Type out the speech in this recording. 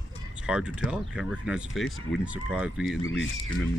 It's hard to tell. Can't recognize the face. It wouldn't surprise me in the least. Him and